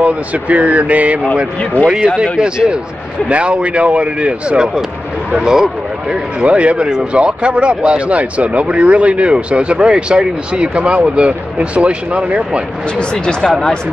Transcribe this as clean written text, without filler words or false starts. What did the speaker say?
The Superior name and went, what do you think this is? Now we know what it is. So the logo right there. Well, yeah, but it was all covered up last night, so nobody really knew. So it's a very exciting to see you come out with the installation on an airplane. But you can see just how nice and